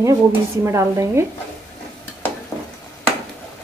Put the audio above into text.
वो भी इसी में डाल देंगे।